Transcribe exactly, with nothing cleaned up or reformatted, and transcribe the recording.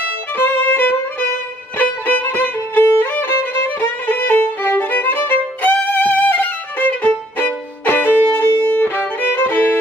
(no speech)